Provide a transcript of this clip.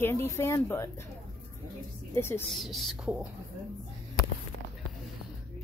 Candy fan, but this is just cool.